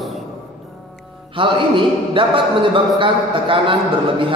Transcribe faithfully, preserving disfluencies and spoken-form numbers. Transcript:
Hal ini dapat menyebabkan tekanan berlebihan.